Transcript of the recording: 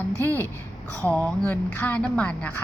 ที่ขอเงินค่าน้ำมันนะคะ